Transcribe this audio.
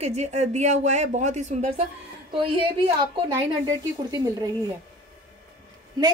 दिया हुआ है, बहुत ही सुंदर सा। तो ये भी आपको 900 की कुर्ती मिल रही है।